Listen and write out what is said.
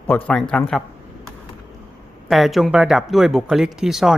โปรดฟังอีกครั้งครับ แต่จงประดับด้วยบุคลิกที่ซ่อ